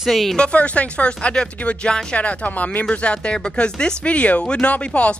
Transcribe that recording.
But first things first, I do have to give a giant shout out to all my members out there because this video would not be possible